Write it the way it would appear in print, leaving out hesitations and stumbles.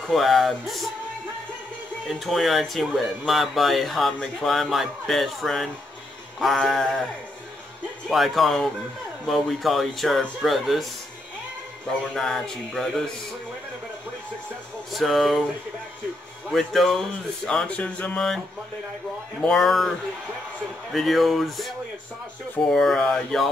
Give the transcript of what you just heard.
Collabs in 2019 with my buddy Hot McFly, my best friend. I call him, what we call each other brothers, but we're not actually brothers. So, with those options in mind, more videos for y'all.